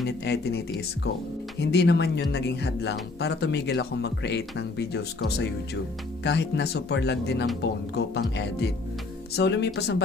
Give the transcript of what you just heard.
Eh tinitiis ko. Hindi naman yun naging hadlang para tumigil ako mag-create ng videos ko sa YouTube. Kahit na super lag din ang phone ko pang edit. So lumipas ang